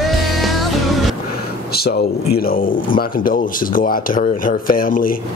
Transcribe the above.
So, you know, my condolences go out to her and her family.